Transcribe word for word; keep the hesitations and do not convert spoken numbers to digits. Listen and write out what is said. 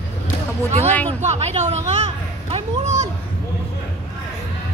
Học bù tiếng Anh. Một quả bay đầu rồi á, bay mũ luôn.